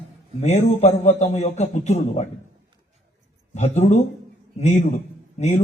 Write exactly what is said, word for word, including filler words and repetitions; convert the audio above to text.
మేరు పర్వతము యొక్క పుత్రులు వాళ్ళు, భద్రుడు, నీలుడు. నీలుడు.